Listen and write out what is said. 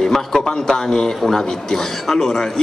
Marco Pantani una vittima. Allora,